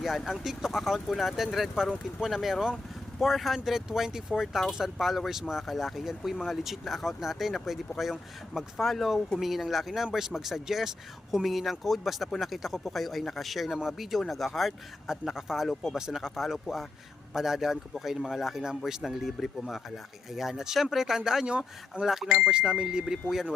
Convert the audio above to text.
Yan, ang TikTok account po natin, Red Parunquin po, na merong 424,000 followers, mga kalaki. Yan po yung mga legit na account natin na pwede po kayong mag-follow, humingi ng lucky numbers, mag-suggest, humingi ng code. Basta po nakita ko po kayo ay nakashare ng mga video, nag-heart at naka-follow po. Basta naka-follow po, padadaan ko po kayo ng mga lucky numbers ng libre po, mga kalaki. Ayan. At syempre, tandaan nyo, ang lucky numbers namin libre po yan.